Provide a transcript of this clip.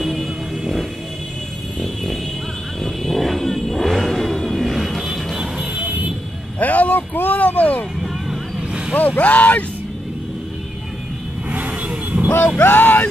É a loucura, mano! Ó o gás! Ó o gás!